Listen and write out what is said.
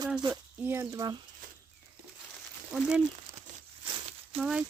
Зразу є два. Один маленький.